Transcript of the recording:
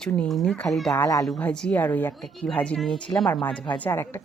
নিইনি, খালি ডাল, আলু ভাজি আর ওই একটা কী ভাজি নিয়েছিলাম, আর মাছ ভাজা আর একটা।